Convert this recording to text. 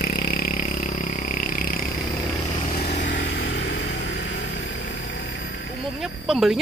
Umumnya pembelinya